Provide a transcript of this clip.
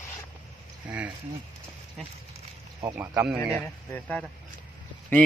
ออกมากำหนึ่ง เนี่ย เนี่ยเดี๋ยวได้ นี่